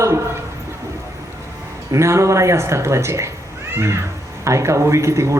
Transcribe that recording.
ज्ञानोबाराया याच तत्वाचे आहे. ऐका, ओवी किती गोड.